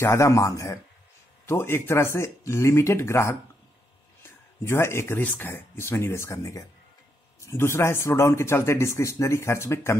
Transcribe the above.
ज़्यादा मांग है, तो एक तरह से लिमिटेड ग्राहक जो है एक रिस्क है इसमें निवेश करने के। दूसरा है स्लो डाउन के चलते डिस्क्रिशनरी खर्च में कमी।